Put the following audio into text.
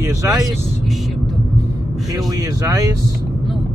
Уезжаешь? 10 із чим-то. Ты уезжаешь. Ну.